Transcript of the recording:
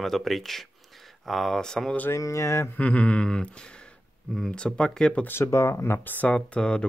To pryč. A samozřejmě, co pak je potřeba napsat do